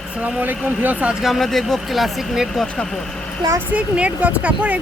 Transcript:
আসসালামু আলাইকুম ভিউয়ার্স, আজকে আমরা দেখব ক্লাসিক নেট গজ কাপড়। ক্লাসিক নেট গজ কাপড়।